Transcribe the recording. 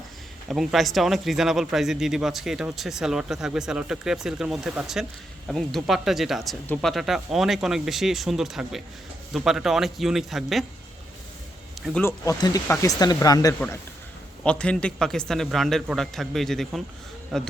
এবং প্রাইসটা অনেক রিজনেবল প্রাইসে দিয়ে দিব আজকে। এটা হচ্ছে সালোয়ারটা থাকবে, সালোয়ারটা ক্রেপ সিল্কের মধ্যে পাচ্ছেন এবং দোপাট্টা যেটা আছে, দোপাট্টাটা অনেক অনেক বেশি সুন্দর থাকবে, দোপাট্টাটা অনেক ইউনিক থাকবে। এগুলো অথেন্টিক পাকিস্তানি ব্র্যান্ডের প্রোডাক্ট, অথেন্টিক পাকিস্তানি ব্র্যান্ডের প্রোডাক্ট থাকবে। এই যে দেখুন।